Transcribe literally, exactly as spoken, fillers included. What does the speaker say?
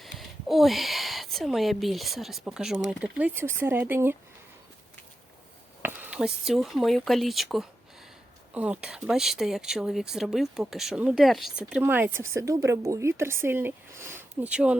Ой, це моя біль. Зараз покажу мою теплицю всередині. Ось цю мою калічку. От, бачите, як чоловік зробив поки що. Ну, держиться, тримається все добре, був вітер сильний, нічого.